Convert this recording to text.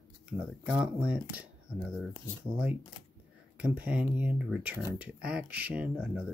Another Gauntlet, another Light Companion, Return to Action, another